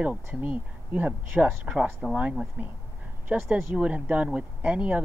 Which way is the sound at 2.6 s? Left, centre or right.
Right.